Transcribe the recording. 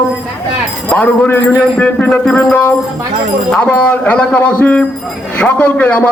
Baroghoria union BNP নেতৃবৃন্দ, আবার এলাকাবাসী সকলকে আমার।